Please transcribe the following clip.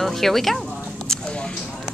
Here we go.